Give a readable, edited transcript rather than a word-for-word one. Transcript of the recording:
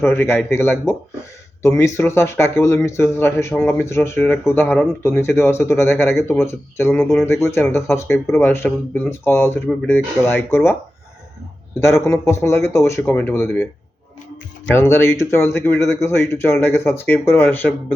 সরাসরি গাইড থেকে লাগবো। তো মিশ্র চাষ কাকে বলে, মিশ্র চাষের সংজ্ঞা, মিশ্র চাষের একটা উদাহরণ তো নিচে দেওয়া আছে। তো ওটা দেখার আগে তোমরা চ্যানেল নতুন হয়ে থাকলে চ্যানেলটা সাবস্ক্রাইব করে বা call video like করবা। যদি আরো কোনো প্রশ্ন লাগে তো অবশ্যই কমেন্টে বলে দিবে। এবং যারা ইউটিউব চ্যানেল থেকে ভিডিও দেখতেছো, ইউটিউব চ্যানেলটাকে সাবস্ক্রাইব করে।